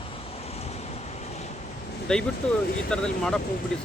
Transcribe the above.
ದಯವಿಟ್ಟು ಈ ಥರದಲ್ಲಿ ಮಾಡೋಕ್ಕೆ ಹೋಗ್ಬೇಡಿ.